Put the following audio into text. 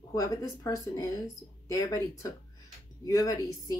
Whoever this person is, they already took, you already seen.